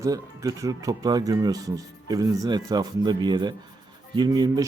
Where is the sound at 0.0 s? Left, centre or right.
Centre.